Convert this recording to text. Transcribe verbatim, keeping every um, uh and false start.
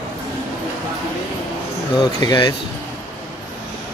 Okay guys.